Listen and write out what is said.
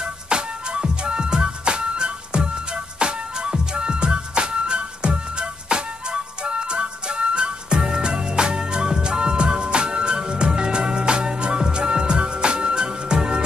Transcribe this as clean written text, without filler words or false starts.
(no speech)